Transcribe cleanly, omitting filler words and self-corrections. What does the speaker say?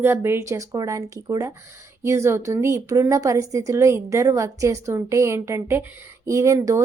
Build చేసుకోవడానికి కూడా use అవుతుంది. ఇప్పుడున్న పరిస్థితుల్లో ఇద్దరు వర్క్ చేస్తుంటే ఏంటంటే ఈవెన్ దో.